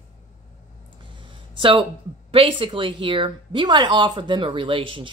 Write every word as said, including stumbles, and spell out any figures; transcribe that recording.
So basically here, you might offer them a relationship.